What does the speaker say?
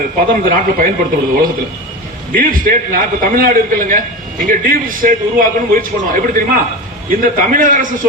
பதம் இந்த நாட்டில் பயன்படுத்தப்படுது உலகத்துல. டீப் ஸ்டேட்னா இப்ப தமிழ்நாடு இருக்குல்லங்க, இங்க டீப் ஸ்டேட் உருவாக்கணும் முயற்சி பண்ணுவோம். எப்படி தெரியுமா? இந்த தமிழக அரசு.